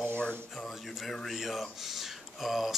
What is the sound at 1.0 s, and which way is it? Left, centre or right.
Speech, centre.